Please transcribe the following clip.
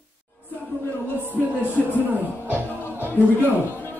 Sacramento, let's spin this shit tonight. Here we go.